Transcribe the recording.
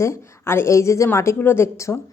আর এই যে যে মাটিগুলো দেখছো,